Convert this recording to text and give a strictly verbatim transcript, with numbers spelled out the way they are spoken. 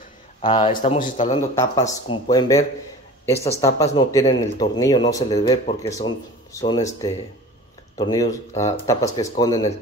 Uh, estamos instalando tapas, como pueden ver. Estas tapas no tienen el tornillo, no se les ve porque son, son este, tornillos, uh, tapas que esconden el